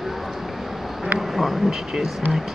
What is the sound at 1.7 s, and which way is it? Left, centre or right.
Speech, centre.